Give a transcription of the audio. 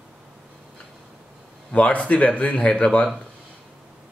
What's the weather in Hyderabad?